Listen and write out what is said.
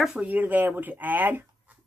For you to be able to add.